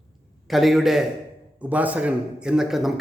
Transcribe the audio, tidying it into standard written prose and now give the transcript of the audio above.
കലയുടെ ഉപാസകൻ എന്നൊക്കെ നമുക്ക്.